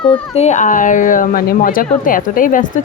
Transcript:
করতে আর মানে মজা করতে এতটাই ব্যস্ত।